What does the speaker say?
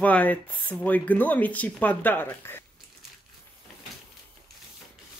Свой гномичий подарок.